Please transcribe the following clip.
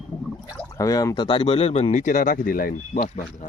હવે આમ તો તારી બાજુ લે, પણ નીચે રાખી દે લાઈન. બસ બસ.